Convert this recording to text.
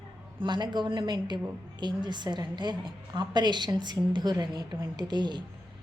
మన గవర్నమెంట్ ఏం చేశారంటే ఆపరేషన్ సింధూర్ అనేటువంటిది.